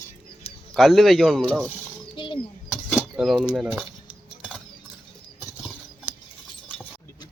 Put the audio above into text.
கல் வைக்கணும்ல? இல்லைங்க. அதில் ஒன்றுமே இல்லை.